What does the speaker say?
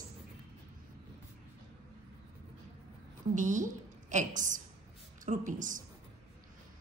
B X rupees.